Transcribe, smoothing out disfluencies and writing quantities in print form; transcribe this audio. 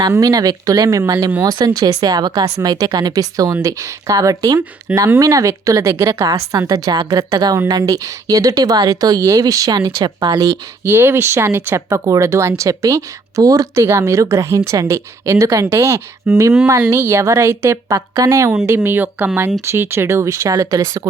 నమ్మిన వ్యక్తులే మిమ్మల్ని మోసం చేసే అవకాశం అయితే కనిపిస్తూ ఉంది. కాబట్టి నమ్మిన వ్యక్తుల దగ్గర కాస్తంత జాగ్రత్తగా ఉండండి. ఎదుటి వారితో ఏ విషయాన్ని చెప్పాలి, ఏ విషయాన్ని చెప్పకూడదు అని చెప్పి పూర్తిగా మీరు గ్రహించండి. ఎందుకంటే మిమ్మల్ని ఎవరైతే పక్కనే ఉండి మీ యొక్క మంచి చెడు విషయాలు తెలుసుకు.